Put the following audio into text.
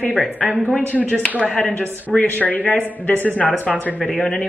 Favorites. I'm going to just go ahead and just reassure you guys, this is not a sponsored video in any